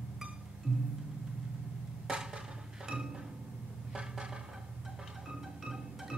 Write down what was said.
(no speech)